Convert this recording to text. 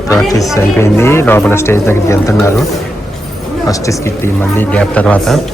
Practice అయిపోయింది, లోపల stage దగ్గరికి వెళ్తున్నారు. ఫస్ట్ స్కిట్ మళ్ళీ గ్యాప్ తర్వాత.